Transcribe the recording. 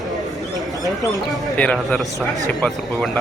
13,605 रुपये वंडा.